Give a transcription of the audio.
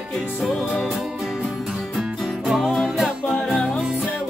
Quem sou. Olha para o céu.